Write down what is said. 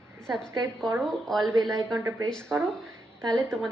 Subscribe করো, all bell আইকনটা press করো, তাহলে তোমাদের।